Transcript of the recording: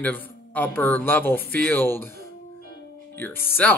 Of upper level field yourself.